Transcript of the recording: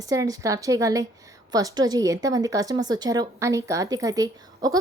Restaurant start చేయగలే first రోజు ఎంతమంది customers వచ్చారో అని కార్తీక్ అయితే ఒక.